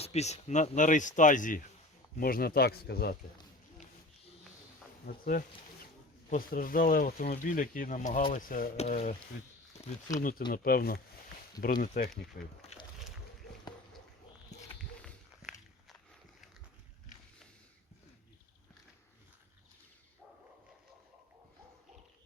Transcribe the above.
Розпись на рейхстазі, можна так сказати. А це постраждалий автомобіль, який намагалися відсунути, напевно, бронетехнікою.